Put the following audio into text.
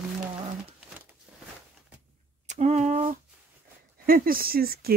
More. Oh, she's cute.